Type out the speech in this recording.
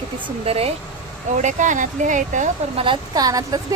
किती सुंदर आहे. एवढे कानातले आहेत, पण मला कानातलंच.